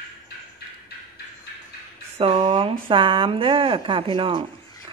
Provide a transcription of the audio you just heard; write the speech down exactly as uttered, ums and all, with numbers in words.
สองสามเด้อค่ะพี่น้อง